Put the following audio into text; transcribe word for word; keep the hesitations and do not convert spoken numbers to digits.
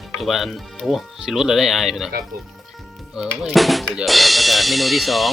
ตัวอันโอ้สิรุดเลยได้อายพี่นะครับ ผม เออสุดยอดครับแล้วก็เมนูที่สอง